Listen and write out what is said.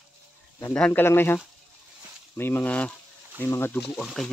Dandahan ka lang, Nay, ha. May mga dugo ang kanya.